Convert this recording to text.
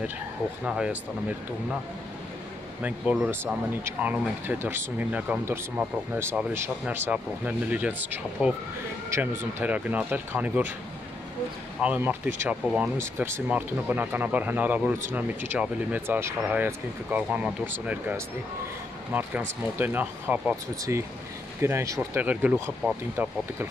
Մեր հողն է, Հայաստանը մեր տունն է։ Մենք բոլորս ամեն ինչ անում ենք, թե դրսում, հիմնականում դրսում ապրողներս ավելի շատ, ներսի ապրողներն էլ իրենց չափով, չեմ ուզում թերագնահատել, քանի որ ամեն մարդ իր չափով անում, իսկ դրսի մարդունը բնականաբար հնարավորությունը մի քիչ ավելի մեծ է աշխարհայացքը, ինքը կարողանում է դուրսը ներկայացնի, մարդկանց մոտենա, ապացուցի, գնա ինչ-որ տեղեր գլուխը պատին տա, պատի։